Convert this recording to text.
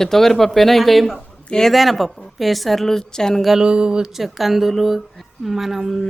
తొగరి పప్పేనా ఇంకా ఏం? ఏదైనా పప్పు, పెసర్లు, శనగలు, కందులు, మనం.